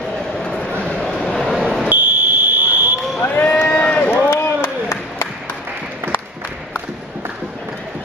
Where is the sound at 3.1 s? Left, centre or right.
Left.